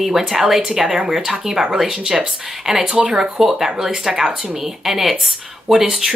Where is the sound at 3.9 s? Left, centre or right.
Right.